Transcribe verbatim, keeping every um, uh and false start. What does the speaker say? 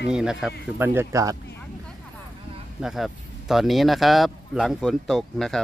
นี่นะครับคือบรรยากาศ นะครับ ตอนนี้นะครับหลังฝนตกนะครับ